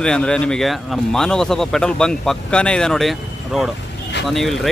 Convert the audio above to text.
ಅಂದರೆ ನಿಮಗೆ ನಮ್ಮ ಮಾನವಸಭ ಪೆಟ್ರೋಲ್ ಬಂಕ್ ಪಕ್ಕನೇ ಇದೆ ನೋಡಿ ರೋಡು. ಸೊ ನೀವು ಇಲ್ಲಿ.